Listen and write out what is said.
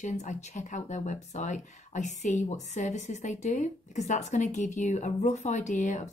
I check out their website, I see what services they do, because that's going to give you a rough idea of